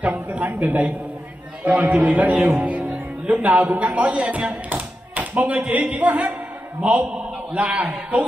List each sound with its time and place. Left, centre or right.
0.0 s a man's voice: right
4.6 s tap: right
6.8 s a man's voice: right